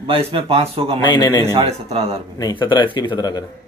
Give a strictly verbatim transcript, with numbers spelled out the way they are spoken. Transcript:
भाई इसमें पाँच सौ का नहीं नहीं नहीं, साढ़े सत्रह हजार। नहीं, सत्रह, इसके भी सत्रह करें।